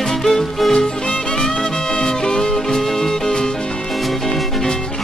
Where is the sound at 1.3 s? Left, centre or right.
Left.